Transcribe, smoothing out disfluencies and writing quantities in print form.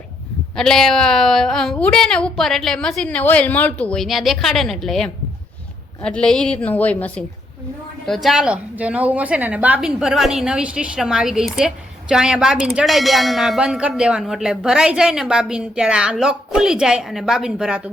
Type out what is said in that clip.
એટલે ઉડે ને ઉપર, એટલે મશીનને ઓઇલ મળતું હોય, ત્યાં દેખાડે ને એટલે એમ, એટલે એ રીતનું હોય મશીન. તો ચાલો, જો નવું મશીન અને બાબીન ભરવાની નવી સિસ્ટમ આવી ગઈ છે. જો અહીંયા બાબીન ચડાવી દેવાનું ને આ બંધ કરી દેવાનું, એટલે ભરાઈ જાય ને બાબીન ત્યારે આ લોક ખુલી જાય અને બાબીન ભરાતું.